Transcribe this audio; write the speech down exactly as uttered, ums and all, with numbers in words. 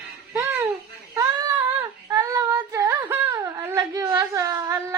আল্লাহ, আল্লাহ বাঁচা, আল্লাহ কি বাঁচা, আল্লাহ।